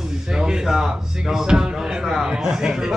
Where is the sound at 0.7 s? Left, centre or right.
Centre.